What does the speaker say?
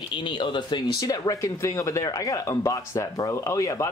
Any other thing. You see that Wrekkin thing over there? I gotta unbox that, bro. Oh yeah, by